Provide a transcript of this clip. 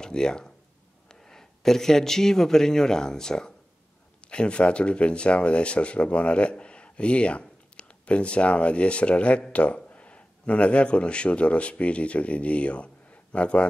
Perché agivo per ignoranza. E infatti lui pensava di essere sulla buona via, pensava di essere retto, non aveva conosciuto lo Spirito di Dio, ma quando